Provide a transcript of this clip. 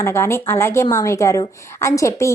అనగానే అలాగే మామయ్య గారు అని చెప్పి.